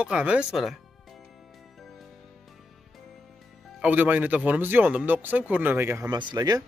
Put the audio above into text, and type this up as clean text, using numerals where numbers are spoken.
Yoqamiz mana. Audio magnitofonimiz yondi. Bundoq qilsam ko'rinar ekan hammasi sizlarga.